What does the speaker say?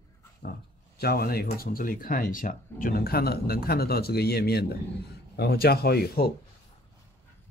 啊，加完了以后从这里看一下，就能看得到这个页面的。然后加好以后。